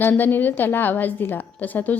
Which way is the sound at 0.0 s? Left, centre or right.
Left.